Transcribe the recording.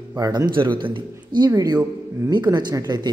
పడడం జరుగుతుంది. ఈ వీడియో మీకు నచ్చినట్లయితే.